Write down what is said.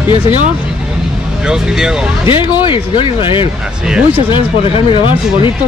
¿Y el señor? Yo soy Diego. Diego y el señor Israel. Así es. Muchas gracias por dejarme grabar su bonito